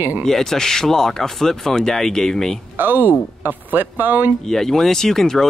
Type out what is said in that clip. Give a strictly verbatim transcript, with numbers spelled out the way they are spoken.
Yeah, it's a schlock, a flip phone Daddy gave me. Oh, a flip phone? Yeah, you wanna see you can throw